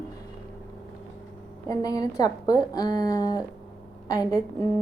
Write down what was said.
എന്തെങ്കിലും ചപ്പ് അതിന്റെ.